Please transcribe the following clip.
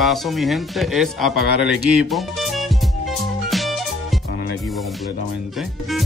Paso, mi gente, es apagar el equipo. Apagar el equipo completamente.